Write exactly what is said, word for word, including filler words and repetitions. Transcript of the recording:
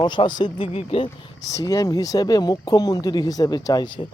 Naushad সিদ্দিকীকে CM হিসেবে, মুখ্যমন্ত্রী হিসেবে চাইছে।